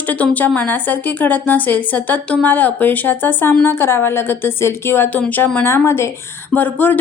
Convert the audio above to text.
तुमच्या मनासारखी घडत नसेल, सतत तुम्हाला अपयशाचा सामना करावा लागत असेल किंवा तुमच्या मनामध्ये भरपूर.